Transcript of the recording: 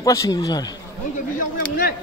ꯄꯨꯔꯥ ꯁꯤꯡꯖꯨ ꯆꯥꯔꯦ꯫